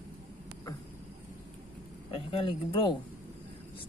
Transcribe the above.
Banyak kali bro.